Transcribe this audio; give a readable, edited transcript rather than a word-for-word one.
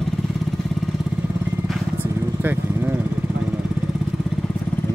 Chỉ cái cái.